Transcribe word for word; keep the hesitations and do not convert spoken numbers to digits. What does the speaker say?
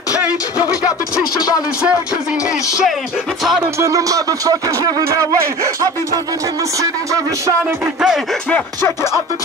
Hey, yo, he got the t-shirt on his head cause he needs shade. It's hotter than a motherfucker here in L A. I be living in the city where it shine every day. Now check it off the